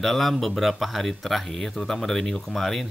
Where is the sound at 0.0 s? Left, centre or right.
Centre.